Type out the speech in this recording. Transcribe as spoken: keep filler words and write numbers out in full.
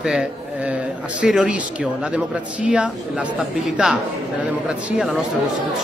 Eh, a serio rischio la democrazia, la stabilità della democrazia, la nostra Costituzione.